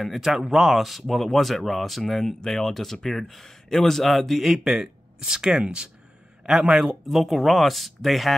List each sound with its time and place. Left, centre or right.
0.0 s speech: centre
6.8 s speech: centre